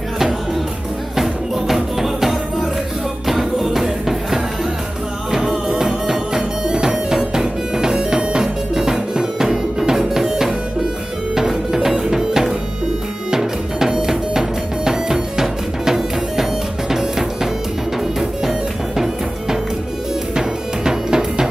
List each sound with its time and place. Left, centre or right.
1.1 s music: centre
18.4 s music: centre
20.3 s music: right